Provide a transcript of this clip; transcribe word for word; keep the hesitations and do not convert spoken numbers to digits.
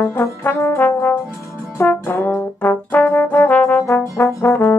(no speech)